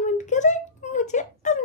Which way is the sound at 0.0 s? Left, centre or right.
Left.